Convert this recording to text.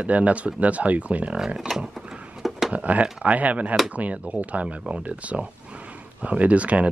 Then that's how you clean it. All right. So I haven't had to clean it the whole time I've owned it, so it is kind of